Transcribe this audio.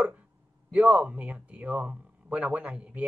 Dios mío, tío. Buena, buena, bien.